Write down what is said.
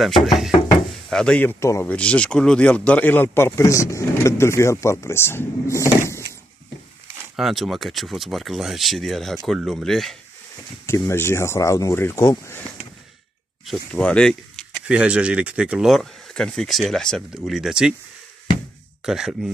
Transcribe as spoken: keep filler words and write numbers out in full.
شو عظيم الطوموبيل، الجاج كله ديال الدار إلى ال pare-brise، بدل فيها ال pare-brise. ها أنتم كتشوفوا تبارك الله هادشي ديالها كله مليح. كما الجهة أخرى عاود نوري لكم. شوف الطبالي فيها جاج électrique اللور، كنفيكسيه على حساب وليداتي. كان.